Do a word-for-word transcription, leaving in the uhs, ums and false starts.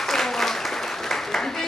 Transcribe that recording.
So, అంటే.